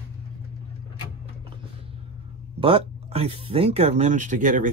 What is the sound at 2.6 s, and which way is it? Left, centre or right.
Speech, centre.